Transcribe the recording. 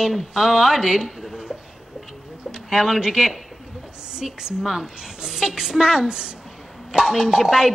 Oh, I did. How long did you get? 6 months. 6 months? That means your baby.